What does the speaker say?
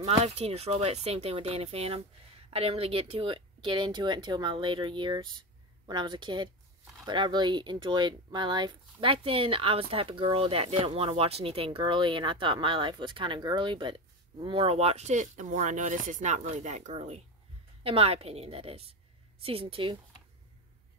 My Life Teenage Robot, same thing with Danny Phantom. I didn't really get into it until my later years when I was a kid. But I really enjoyed My Life. Back then, I was the type of girl that didn't want to watch anything girly, and I thought My Life was kind of girly, but the more I watched it, the more I noticed it's not really that girly. In my opinion, that is. Season 2.